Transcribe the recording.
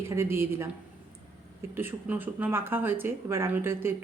এখানে দিয়ে দিলাম। একটু শুকনো শুকনো মাখা হয়েছে। এবার আমি ওটাতে একটু